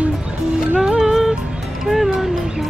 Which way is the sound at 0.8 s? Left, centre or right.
Right.